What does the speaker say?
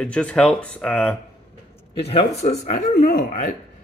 It just helps. It helps us. I don't know.